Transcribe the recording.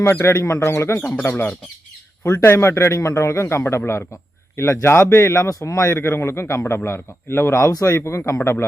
Trading பண்ணுறவங்களுக்கும் கம்ஃபர்டபுளாக இருக்கும். Full டைமாக ட்ரேடிங் பண்ணுறவங்களுக்கும் கம்ஃபர்டபுளாக இருக்கும். இல்லை ஜாபே இல்லாமல் சும்மா இருக்கிறவங்களுக்கும் கம்ஃபர்டபுளாக இருக்கும். இல்லை ஒரு ஹவுஸ் ஒய்ஃபுக்கும் கம்ஃபர்டபுளாக.